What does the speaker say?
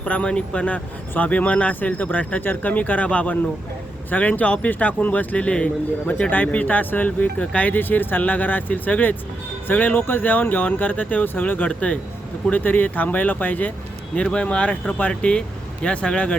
प्रामाणिकपणा, स्वाभिमान असेल तर भ्रष्टाचार कमी करा बाबांनो. सगळ्यांचे ऑफिस टाकून बसलेले आहे. मग ते टायपिस्ट असेल, कायदेशीर सल्लागार असतील, सगळे लोकच देवाणघेवाण करतात, ते सगळं घडतंय. तर कुठेतरी हे थांबायला पाहिजे. निर्भय महाराष्ट्र पार्टी या सगळ्या.